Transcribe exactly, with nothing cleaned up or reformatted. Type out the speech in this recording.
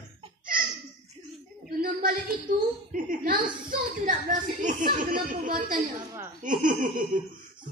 Pengembala itu langsung tidak berasa insaf dengan perbuatannya.